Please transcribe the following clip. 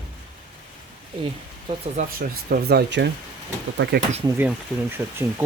I to, co zawsze sprawdzajcie, to tak jak już mówiłem w którymś odcinku.